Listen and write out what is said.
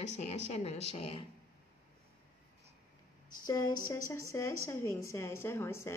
Sẻ, xe nặng sẹ. C, C sắc xế, C huyền xề, C hỏi xệ.